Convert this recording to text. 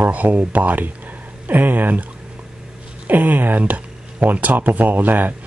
Her whole body. And on top of all that,